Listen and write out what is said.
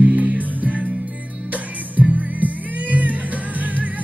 Let me make you real.